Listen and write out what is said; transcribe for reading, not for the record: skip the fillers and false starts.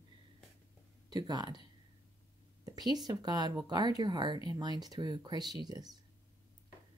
to God. The peace of God will guard your heart and mind through Christ Jesus.